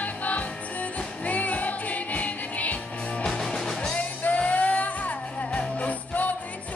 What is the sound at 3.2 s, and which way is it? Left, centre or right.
Music, centre.